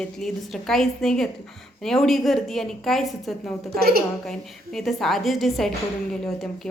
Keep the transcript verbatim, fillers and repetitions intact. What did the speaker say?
घेतली, दुसरं काहीच नाही घेतलं. आणि एवढी गर्दी आणि काय सुचत नव्हतं काय घ्यावं काय नाही. मी तसं आधीच डिसाईड करून गेले होते की.